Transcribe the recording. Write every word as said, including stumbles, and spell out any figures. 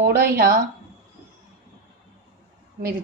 थोडं ह्या मिरची.